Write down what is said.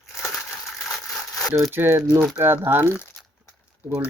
এটা হচ্ছে নৌকা ধান গোল্ড।